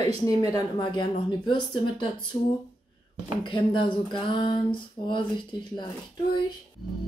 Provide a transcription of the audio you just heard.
Ich nehme mir dann immer gern noch eine Bürste mit dazu und kämme da so ganz vorsichtig leicht durch.